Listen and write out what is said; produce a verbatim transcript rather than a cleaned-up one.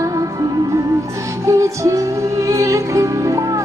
І тільки.